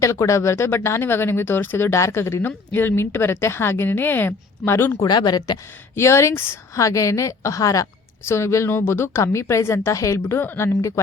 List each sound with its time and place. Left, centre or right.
0.0 s a woman's voice: left
5.0 s speech: left
5.9 s a woman's voice: left